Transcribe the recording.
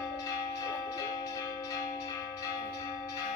(no speech)